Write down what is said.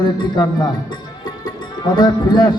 একটি কান্না। অতএব ফিরে।